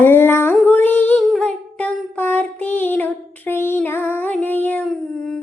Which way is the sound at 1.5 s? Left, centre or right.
Left.